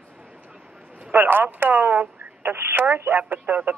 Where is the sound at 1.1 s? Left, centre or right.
Right.